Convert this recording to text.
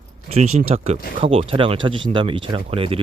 준신차급 카고 차량을 찾으신다면 이 차량 권해드리고.